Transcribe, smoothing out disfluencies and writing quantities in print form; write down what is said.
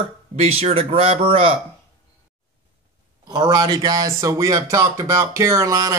Be sure to grab her up. Alrighty, guys, so we have talked about Carolina.